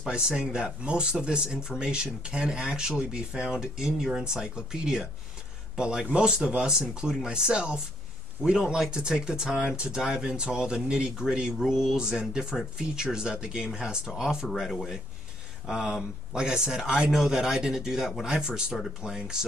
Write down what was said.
By saying that most of this information can actually be found in your encyclopedia. But like most of us, including myself, we don't like to take the time to dive into all the nitty-gritty rules and different features that the game has to offer right away. Like I said, I know that I didn't do that when I first started playing, so